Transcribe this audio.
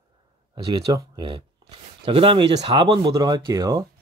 아시겠죠? 예. 자, 그 다음에 이제 4번 보도록 할게요.